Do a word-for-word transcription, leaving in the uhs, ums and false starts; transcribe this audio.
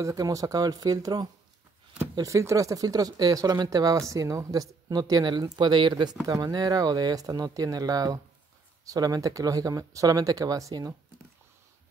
Desde que hemos sacado el filtro, el filtro, este filtro eh, solamente va así, ¿no? No tiene, puede ir de esta manera o de esta, no tiene lado. Solamente que lógicamente, solamente que va así, ¿no?